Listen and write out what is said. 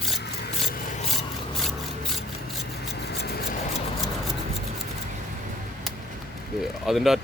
അതിന്റെ.